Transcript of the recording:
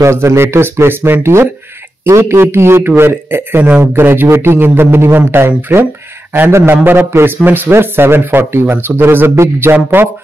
Was the latest placement year. 888 were graduating in the minimum time frame, and the number of placements were 741. So there is a big jump of